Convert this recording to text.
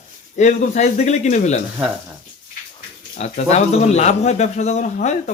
এরকম সাইজ দেখলে কিনে ফেলেন? হ্যাঁ হ্যাঁ। আচ্ছা, আবার যখন লাভ হয়, ব্যবসা যখন হয়।